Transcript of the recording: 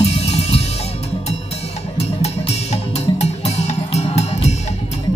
(no speech)